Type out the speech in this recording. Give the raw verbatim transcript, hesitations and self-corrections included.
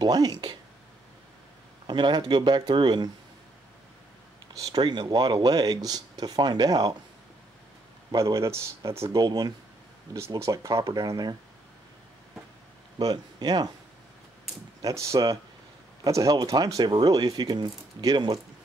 Blank. I mean, I have to go back through and straighten a lot of legs to find out. By the way, that's that's the gold one. It just looks like copper down in there. But yeah, that's uh, that's a hell of a time saver, really, if you can get them with.